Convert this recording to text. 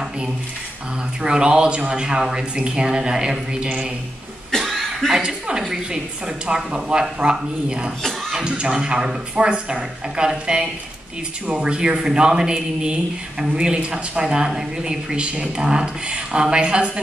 Happening throughout all John Howards in Canada every day. I just want to briefly sort of talk about what brought me into John Howard, but before I start, I've got to thank these two over here for nominating me. I'm really touched by that, and I really appreciate that. My husband